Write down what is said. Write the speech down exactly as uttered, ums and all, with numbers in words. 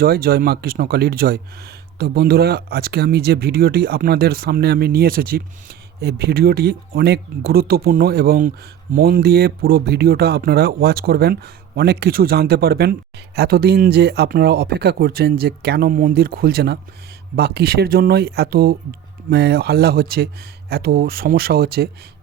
জয় জয় মা কৃষ্ণকালীর জয়। তো বন্ধুরা, আজকে আমি যে ভিডিওটি আপনাদের সামনে আমি নিয়ে এসেছি, এই ভিডিওটি অনেক গুরুত্বপূর্ণ এবং মন দিয়ে পুরো ভিডিওটা আপনারা ওয়াচ করবেন, অনেক কিছু জানতে পারবেন। এতদিন যে আপনারা অপেক্ষা করছেন যে কেন মন্দির খুলছে না বা কিসের জন্যই এত হাল্লা হচ্ছে, এত সমস্যা হচ্ছে।